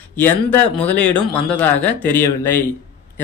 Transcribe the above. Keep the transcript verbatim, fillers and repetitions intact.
எந்த முதலீடும் வந்ததாக தெரியவில்லை.